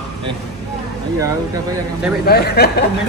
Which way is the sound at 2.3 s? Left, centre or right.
Left.